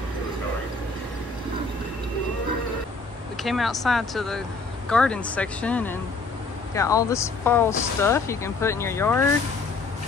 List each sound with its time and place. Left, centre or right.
3.4 s speech: centre